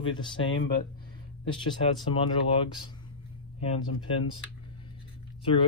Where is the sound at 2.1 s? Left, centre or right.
Centre.